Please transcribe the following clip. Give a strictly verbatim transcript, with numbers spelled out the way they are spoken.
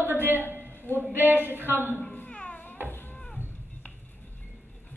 وباش تخمم.